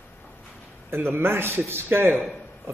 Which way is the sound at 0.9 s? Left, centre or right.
Right.